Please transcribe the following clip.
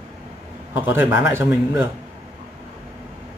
Hoặc có thể bán lại cho mình cũng được.